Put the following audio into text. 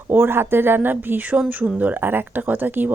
ওর হাতের রান্না ভীষণ সুন্দর। আর একটা কথা কি।